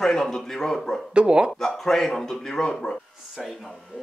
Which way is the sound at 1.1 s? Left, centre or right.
Right.